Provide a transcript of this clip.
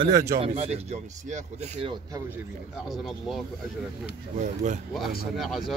Melih Camisi. Melih Camisiye Xwedê xêra we tev jê bîne. E'zemallahu ecrekum. Ve ehsene.